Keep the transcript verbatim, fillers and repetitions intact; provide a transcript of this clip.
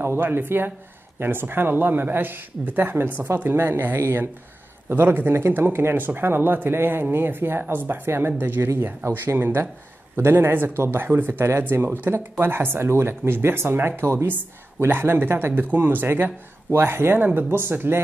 الأوضاع اللي فيها يعني سبحان الله ما بقاش بتحمل صفات الماء نهائيا، لدرجة انك انت ممكن يعني سبحان الله تلاقيها ان هي فيها أصبح فيها مادة جيريه أو شيء من ده. وده اللي أنا عايزك توضحه لي في التعليقات زي ما قلت لك. سؤال هساله لك، مش بيحصل معاك كوابيس والاحلام بتاعتك بتكون مزعجة، واحيانا بتبص تلاقي